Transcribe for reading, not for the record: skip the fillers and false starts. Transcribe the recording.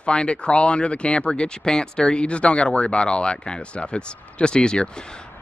Find it, crawl under the camper, get your pants dirty. You just don't got to worry about all that kind of stuff. It's just easier.